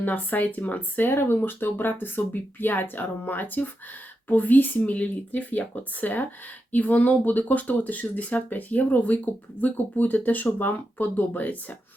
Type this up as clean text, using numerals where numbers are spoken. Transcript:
На сайті Mancera ви можете обрати собі 5 ароматів по 8 мл, як оце, і воно буде коштувати 65 євро. Ви купуєте те, що вам подобається.